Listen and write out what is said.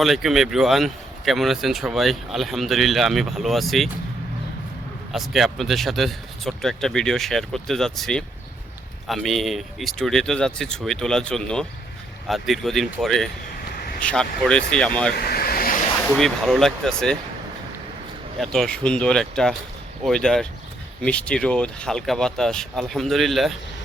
আলাইকুম এভরিওয়ান, কেমন আছেন সবাই? আলহামদুলিল্লাহ আমি ভালো আছি। আজকে আপনাদের সাথে ছোট্ট একটা ভিডিও শেয়ার করতে যাচ্ছি। আমি স্টুডিওতে যাচ্ছি ছবি তোলার জন্য, আর দীর্ঘদিন পরে শার্ট পরেছি, আমার খুবই ভালো লাগতেছে। এত সুন্দর একটা ওয়েদার, মিষ্টি রোদ, হালকা বাতাস, আলহামদুলিল্লাহ।